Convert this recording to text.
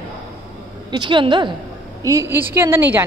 इसके अंदर नहीं जाना।